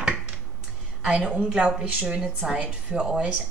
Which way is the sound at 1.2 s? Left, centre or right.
Centre.